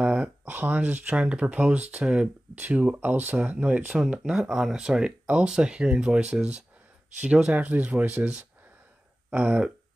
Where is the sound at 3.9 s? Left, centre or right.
Centre.